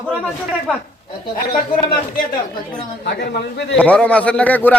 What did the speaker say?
বড় মাছের নাকি গুড়া।